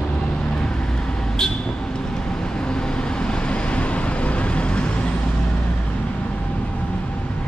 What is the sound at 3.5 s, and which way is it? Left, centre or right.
Vehicle, left.